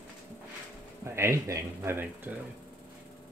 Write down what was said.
Anything, I think, today.